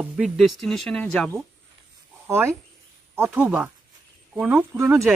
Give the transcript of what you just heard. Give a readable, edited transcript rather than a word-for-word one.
Offbeat ডেস্টিনেশনে যাব হয়, অথবা কোনো পুরনো জায়গা।